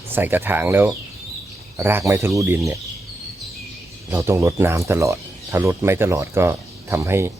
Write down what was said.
ใส่กระถางแล้ว รากไม่ทะลุดินเนี่ย เราต้องรดน้ำตลอด ถ้ารดไม่ตลอดก็ทำให้